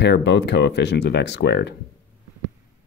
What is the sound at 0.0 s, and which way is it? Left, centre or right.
Speech, left.